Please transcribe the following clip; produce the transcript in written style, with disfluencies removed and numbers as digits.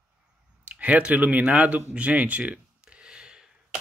Retroiluminado, gente.